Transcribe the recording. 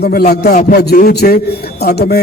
તમે લાગતા આપવા જેવું છે. આ તમે.